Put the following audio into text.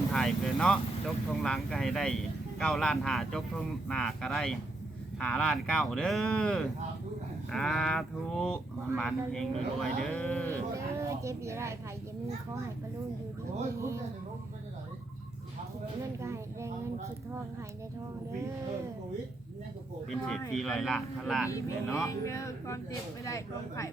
ไทยเลยเนาะจกทงหลังก็ให้ได้9 ล้าน 5จกทงหน้าก็ได้5 ล้าน 9เด้อ สาธุมันมันๆเฮงรวยๆเด้อ เด้อเจ็บอย่าได้ไข้อย่ามีขอให้ปลาลุงอยู่ดีมีแรง คิดเงินก็ให้ได้เงินคิดทองก็ให้ได้ทองเด้อ เป็นเศรษฐี100 ล้านพันล้านเลยเนาะ เด้อความเจ็บไม่ได้ความไข่